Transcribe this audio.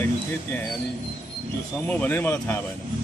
थिएँ त्यहाँ, अनि त्यो समूह भनेर मलाई थाहा भएन।